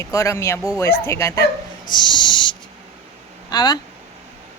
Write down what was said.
કરમિયા બહુ જ થઈ ગયા હતા. આવા.